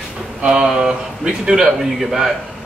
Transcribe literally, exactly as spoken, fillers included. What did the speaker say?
Uh, we can do that when you get back.